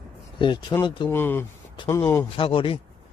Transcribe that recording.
네, 천우 사거리.